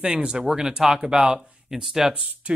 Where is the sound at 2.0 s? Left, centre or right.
Right.